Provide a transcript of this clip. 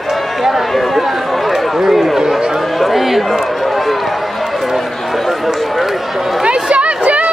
There we go. Dang. Nice job, Joe!